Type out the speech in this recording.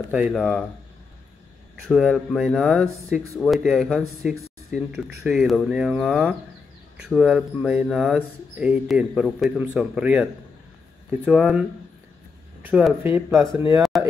Ta ila. 12 minus 6y te ai khan 6 into 3 lo nia nga, 12 minus 18, paruk vai thum 18. Tichuan 12 hi plus ania.